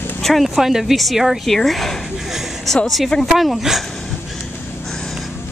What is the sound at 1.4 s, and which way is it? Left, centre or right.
Speech, centre.